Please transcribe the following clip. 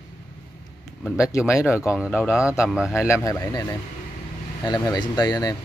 Mình bắt vô máy rồi còn đâu đó tầm 25 27 này anh em. 25 27 cm anh em.